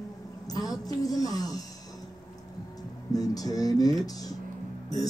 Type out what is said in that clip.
Out through the mouth. Maintain it.